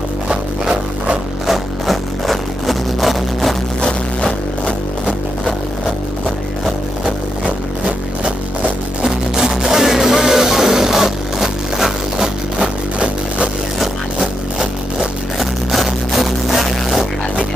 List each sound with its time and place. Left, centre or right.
0.3 s music: right
1.5 s music: centre
3.8 s music: left
9.0 s music: centre
12.5 s music: right
15.3 s music: centre